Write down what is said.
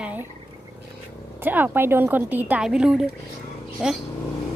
จะออกไปโดนคนตีตายไม่รู้ด้วย เอ๊ะ